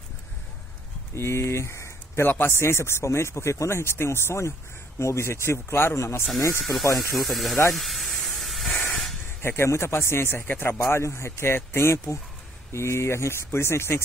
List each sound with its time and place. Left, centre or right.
1.1 s speech: left
6.6 s speech: centre
7.7 s hiss: centre
9.4 s speech: left
10.8 s speech: left